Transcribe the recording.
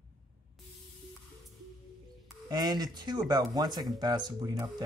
And the two about 1 second faster booting up.